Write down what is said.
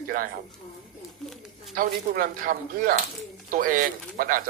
ก็ได้ครับ เท่านี้คุณกำลังทำเพื่อตัวเองมันอาจจะ